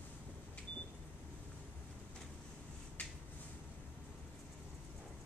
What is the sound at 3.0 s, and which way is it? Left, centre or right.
Finger snapping, left.